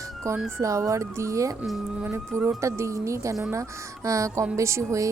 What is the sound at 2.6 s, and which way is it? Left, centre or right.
Speech, right.